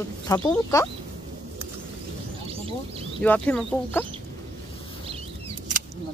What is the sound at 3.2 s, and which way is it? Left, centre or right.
Speech, centre.